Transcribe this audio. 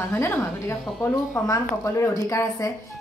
হয়নে নহয়? গতিকে সকলো সমান, সকলোৰে অধিকাৰ আছে।